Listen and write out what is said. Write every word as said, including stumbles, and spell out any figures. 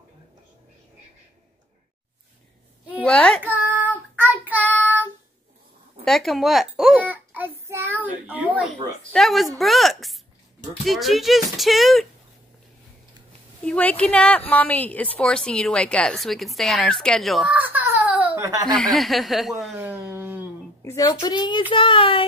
What? I come, I come. Beckham what? Ooh! A sound You or Brooks? That was Brooks. Brooks? Did you just toot? You waking up? Mommy is forcing you to wake up so we can stay on our schedule. Whoa. Whoa. He's opening his eyes.